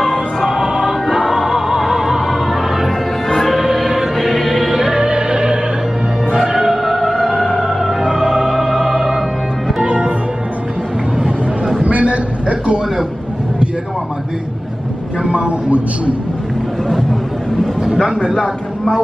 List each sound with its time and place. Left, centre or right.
0.0 s music: centre
0.5 s music: centre
4.8 s music: right
9.8 s music: right
11.8 s a sound: right
15.2 s vehicle: right
18.3 s a sound: centre